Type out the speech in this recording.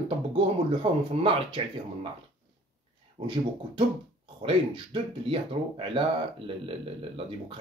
نطبقوهم ونلوحوهم في النار، تشعل فيهم النار، ونجيبوا كتب اخرين جدد اللي يهضروا على la démocratie.